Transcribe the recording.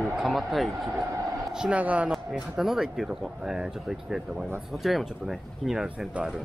蒲田駅で品川の、旗の台っていうとこ、ちょっと行きたいと思います。そちらにもちょっとね、気になる銭湯ある。